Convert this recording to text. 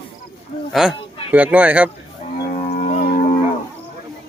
อ่ะเผือกน้อยครับ